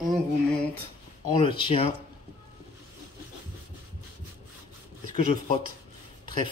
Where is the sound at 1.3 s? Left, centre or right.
Centre.